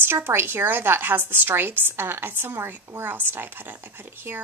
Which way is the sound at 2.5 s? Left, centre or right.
Right.